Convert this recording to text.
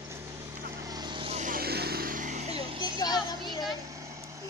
Ayo,